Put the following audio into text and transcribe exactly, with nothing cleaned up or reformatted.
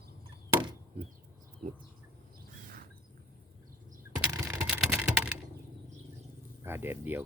ปลาแดดเดียว